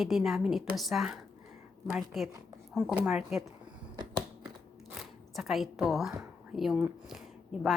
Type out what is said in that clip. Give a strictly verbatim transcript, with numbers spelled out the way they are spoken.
Din namin ito sa market, Hong Kong market. Saka ito, yung, di ba,